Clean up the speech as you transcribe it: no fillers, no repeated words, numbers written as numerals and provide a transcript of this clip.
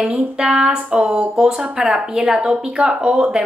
Cremitas o cosas para piel atópica o